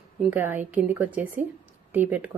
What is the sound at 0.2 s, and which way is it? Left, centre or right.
Speech, centre.